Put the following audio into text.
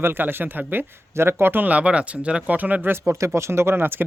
Collection থাকবে। যারা cotton লাভার আছেন, যারা কটনের ড্রেস পরতে পছন্দ করেন, আজকে।